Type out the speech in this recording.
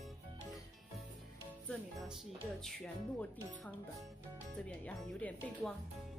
这里呢是一个全落地窗的，这边呀有点背光。